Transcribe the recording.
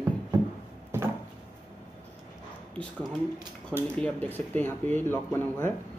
इसको हम खोलने के लिए आप देख सकते हैं यहाँ पे लॉक बना हुआ है।